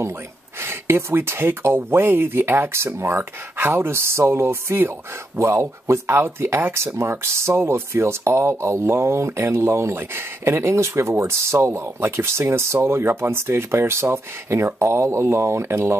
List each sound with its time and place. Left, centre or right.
0.6 s speech: right
2.7 s speech: right
5.4 s speech: right
14.6 s speech: right